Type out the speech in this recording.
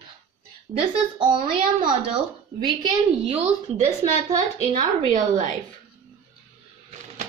This is only a model. We can use this method in our real life.